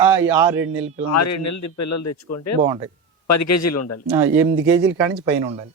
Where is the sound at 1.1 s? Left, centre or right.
Left.